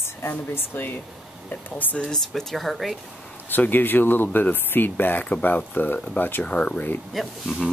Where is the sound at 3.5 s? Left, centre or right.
Left.